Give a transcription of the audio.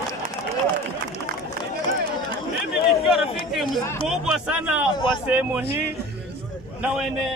Mimi nikiwa rafiki mkubwa sana wa sehemu hii na wene.